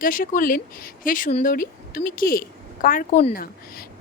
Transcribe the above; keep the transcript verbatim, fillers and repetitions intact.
জিজ্ঞাসা করলেন, হে সুন্দরী, তুমি কে, কার কন্যা?